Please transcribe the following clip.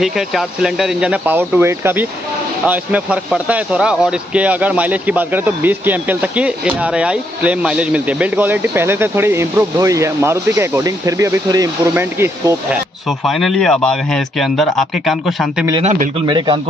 ठीक है, 4 cylinder engine है, power to wait का भी इसमें फ़र्क पड़ता है थोड़ा। और इसके अगर माइलेज की बात करें तो 20 kmpl तक की ARAI claim mileage मिलती है। बिल्ड क्वालिटी पहले से थोड़ी इंप्रूव हुई है मारुति के अकॉर्डिंग, फिर भी अभी थोड़ी इंप्रूवमेंट की स्कोप है। सो फाइनली अब आ गए हैं इसके अंदर। आपके कान को शांति मिले ना, बिल्कुल मेरे कान को।